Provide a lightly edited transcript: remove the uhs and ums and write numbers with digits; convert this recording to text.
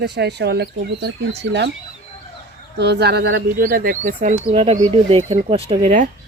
এসে অনেক কবুতর কিনছিলাম। তো যারা যারা ভিডিওটা দেখতেছেন পুরোটা ভিডিও দেখেন কষ্ট করে।